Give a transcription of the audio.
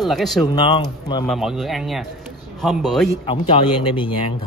Là cái sườn non mà mọi người ăn nha. Hôm bữa ổng cho Giang đem về nhà ăn.